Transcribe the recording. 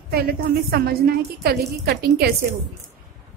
पहले तो हमें समझना है कि कली की कटिंग कैसे होगी।